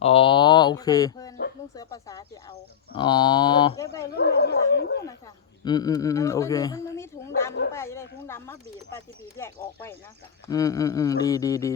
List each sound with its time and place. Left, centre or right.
0.0 s speech: centre
4.1 s speech: left
5.6 s speech: centre
10.4 s speech: centre